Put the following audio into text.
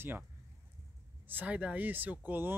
Assim, ó. Sai daí, seu colono.